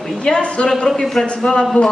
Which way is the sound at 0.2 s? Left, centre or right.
Left.